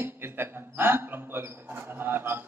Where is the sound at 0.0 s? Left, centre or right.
Right.